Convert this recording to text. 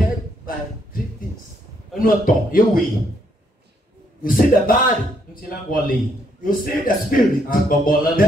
By three things. Enu etɔ̃ ye wɔe. You see the body, Ŋutilã gbɔ li. You see the spirit, Gbɔgbɔ le.